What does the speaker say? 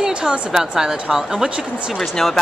Can you tell us about xylitol and what should consumers know about